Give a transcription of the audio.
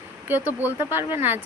কেউ তো বলতে পারবে না।